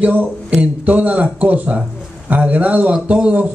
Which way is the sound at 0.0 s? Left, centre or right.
Right.